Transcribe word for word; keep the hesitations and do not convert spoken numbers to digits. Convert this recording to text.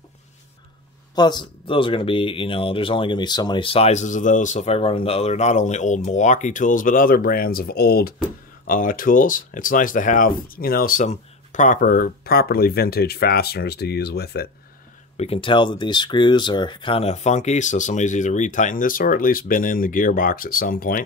Plus, those are gonna be, you know, there's only gonna be so many sizes of those. So if I run into other, not only old Milwaukee tools, but other brands of old, uh, tools, it's nice to have, you know, some proper, properly vintage fasteners to use with it. We can tell that these screws are kinda funky, so somebody's either retightened this or at least been in the gearbox at some point.